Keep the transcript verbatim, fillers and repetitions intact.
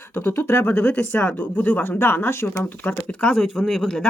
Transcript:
Тобто тут треба дивитися, ду- бути уважним. Да, наші там тут карта підказують, вони виглядають.